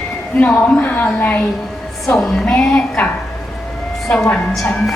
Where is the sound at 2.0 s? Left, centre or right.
Centre.